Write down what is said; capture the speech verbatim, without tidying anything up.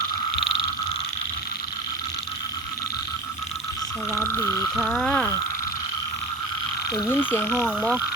สวัสดีค่ะ ได้ยินเสียงห้องบ่?